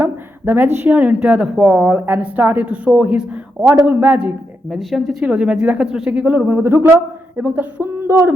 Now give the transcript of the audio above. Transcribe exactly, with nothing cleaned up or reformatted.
The magician entered the hall and started to show his wonderful magic. Magician যে ছিল, যে magic দেখাচ্ছিল, সে কী করলো? রুমের মধ্যে ঢুকলো এবং তার সুন্দর।